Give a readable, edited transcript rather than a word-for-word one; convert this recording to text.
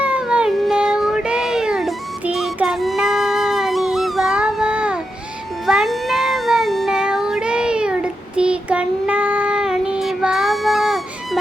வண்ண உடையுடுத்தி கண்ணாணி வாவா, வண்ண வண்ண உடையுடுத்தி கண்ணாணி வாவா.